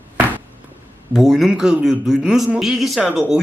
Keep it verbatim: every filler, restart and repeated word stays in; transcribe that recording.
Boynum kırılıyor, duydunuz mu? Bilgisayarda oyun